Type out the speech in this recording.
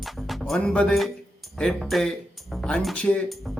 985.